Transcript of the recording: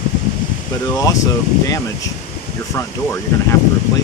But it'll also damage your front door. You're going to have to replace.